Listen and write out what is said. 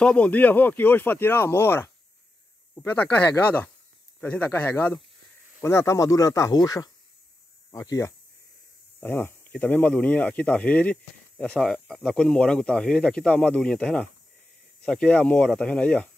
Só bom dia, vou aqui hoje para tirar a amora. O pé tá carregado, ó. O pezinho tá carregado. Quando ela tá madura, ela tá roxa. Aqui, ó. Tá vendo? Aqui tá bem madurinha, aqui tá verde. Essa da cor do morango tá verde, aqui tá madurinha, tá vendo? Isso aqui é a amora, tá vendo aí, ó?